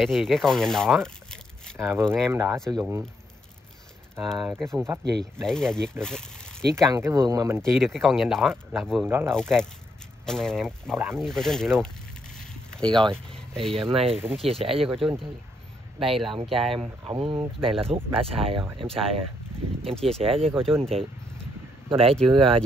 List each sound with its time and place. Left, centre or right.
0.0 s speech: centre
4.2 s speech: centre
6.7 s speech: centre
12.4 s a sound: centre
13.7 s speech: centre
13.9 s speech: centre
14.9 s speech: centre
16.7 s speech: centre
19.9 s speech: centre
20.3 s speech: centre
20.6 s speech: centre
21.8 s speech: centre